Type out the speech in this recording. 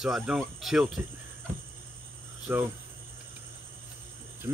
So I don't tilt it. So to